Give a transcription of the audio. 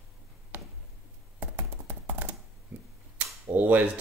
Always